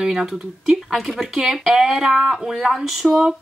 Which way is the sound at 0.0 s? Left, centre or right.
Centre.